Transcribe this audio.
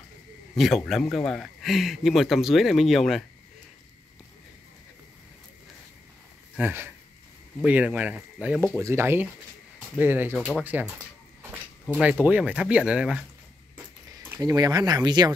Nhiều lắm các bạn ạ. Nhưng mà tầm dưới này mới nhiều này. Bê này ngoài này, đấy em bốc ở dưới đáy. Bê này cho các bác xem. Hôm nay tối em phải thắp điện ở đây bác. Thế nhưng mà em hát làm video.